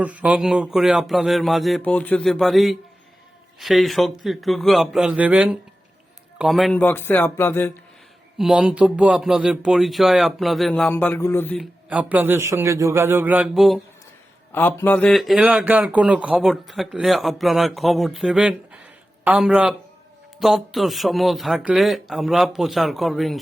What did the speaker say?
সংগ্রহ করে আপনাদের মাঝে পৌঁছতে পারি, সেই শক্তিটুকু আপনারা দেবেন। কমেন্ট বক্সে আপনাদের মন্তব্য, আপনাদের পরিচয়, আপনাদের নাম্বারগুলো দিল আপনাদের সঙ্গে যোগাযোগ রাখবো। আপনাদের এলাকার কোনো খবর থাকলে আপনারা খবর দেবেন, আমরা তথ্য সমূহ থাকলে আমরা প্রচার করব।